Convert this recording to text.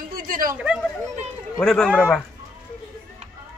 7 dong. Bunda tahun berapa?